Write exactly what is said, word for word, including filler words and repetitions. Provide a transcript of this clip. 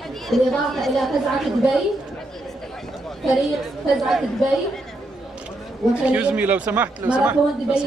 بالإضافة إلى فزعة دبي، فريق فزعة دبي. Excuse me، لو سمحت، لو سمحت. ماراثون دبي.